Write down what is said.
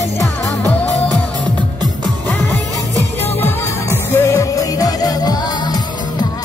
沙漠。太阳见着我，也会躲着我。